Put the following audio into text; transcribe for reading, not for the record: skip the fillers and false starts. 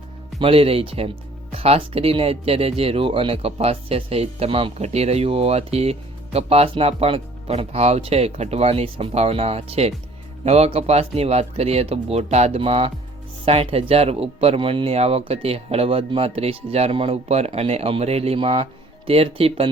મળી રહી છે. ખાસ કરીને અત્યારે જે રૂ અને કપાસ છે સહિત તમામ ઘટી રહ્યું હોવાથી કપાસના પણ ભાવ છે ઘટવાની સંભાવના છે. નવા કપાસની વાત કરીએ તો બોટાદમાં 60,000 ઉપર મણની આવક હતી, હળવદમાં 30,000 મણ ઉપર અને અમરેલીમાં 13થી